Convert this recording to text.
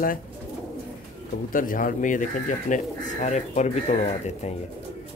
कबूतर झाड़ में ये देखें जी अपने सारे पर भी तोड़वा देते हैं ये।